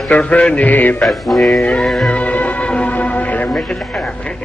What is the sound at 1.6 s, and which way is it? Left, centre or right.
Music, centre.